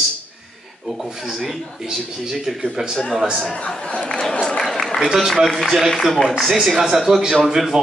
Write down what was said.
Aux confiseries et j'ai piégé quelques personnes dans la salle. Mais toi, tu m'as vu directement. Tu sais que c'est grâce à toi que j'ai enlevé le vent.